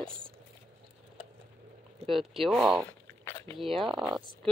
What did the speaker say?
Good girl. Yes.